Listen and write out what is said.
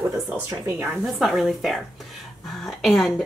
With a self-striping yarn. That's not really fair. And